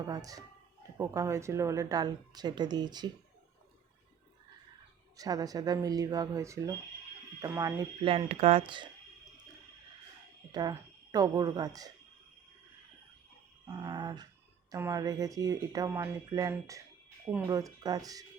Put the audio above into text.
গাছ পোকা হয়েছিল বলে ডাল ছেঁটে দিয়েছি। সাদা সাদা মিলিবাগ হয়েছিল। এটা মানি প্ল্যান্ট গাছ, এটা টগর গাছ। আর তোমার রেখেছি এটাও মানি প্ল্যান্ট, কুমড়ো গাছ।